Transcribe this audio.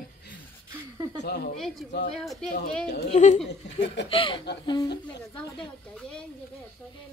Sao? Em chỉ có bé hỏi tiền chứ. Mẹ là sao đây họ chạy chứ, bây giờ tôi đây.